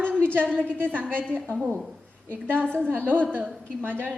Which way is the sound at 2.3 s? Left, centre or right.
Right.